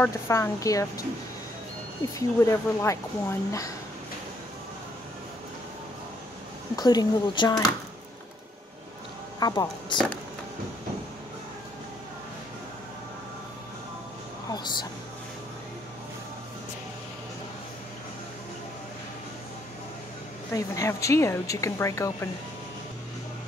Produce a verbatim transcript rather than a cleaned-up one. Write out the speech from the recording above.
Hard to find gift if you would ever like one, including little giant eyeballs. Awesome. They even have geodes you can break open.